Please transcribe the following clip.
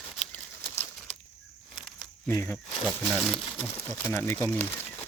นี่ครับ ดอกขนาดนี้โอ้ดอกขนาดนี้ก็มี